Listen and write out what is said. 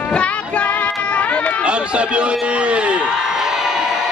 Amsabi oye!